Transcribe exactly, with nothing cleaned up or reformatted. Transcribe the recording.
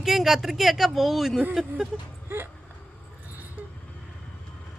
കത്രിക്കയൊക്കെ പോകുന്നു.